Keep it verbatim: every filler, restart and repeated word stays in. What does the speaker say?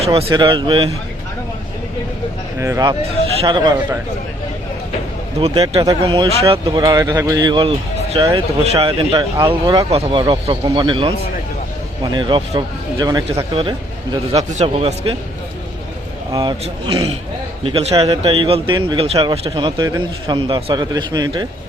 সবাই ছেড়ে আসবে রাত সাড়ে বারোটায়। দুপুর দেড়টা থাকবে ময়ূরসাত, দুপুর আড়াইটা থাকবে ইগল চাই, দুপুর সাড়ে তিনটায় আলবোরাক অথবা রফ টপ কোম্পানির লঞ্চ, মানে রফ টপ যে কোনো একটি থাকতে পারে, যেহেতু যাত্রী চাপ হবে আজকে। আর বিকেল সাড়ে চারটায় ইগল তিন, বিকেল সাড়ে পাঁচটা সোনারতরী তিন, সন্ধ্যা ছয়টা তিরিশ মিনিটে।